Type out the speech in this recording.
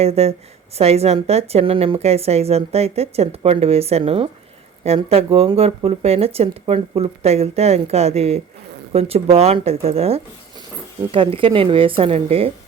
Size అంతా, చిన్న నిమ్మకాయ సైజ్ అంతా అయితే చింతపండు వేసాను. ఎంత గోంగూర పులుపు అయినా చింతపండు పులుపు తగిలితే ఇంకా అది కొంచెం బాగుంటుంది కదా, ఇంకా అందుకే నేను వేసానండి.